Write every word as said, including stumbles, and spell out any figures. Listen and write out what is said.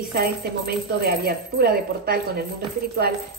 Este momento de abertura de portal con el mundo espiritual.